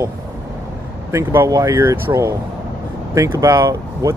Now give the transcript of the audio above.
Think about why you're a troll. Think about what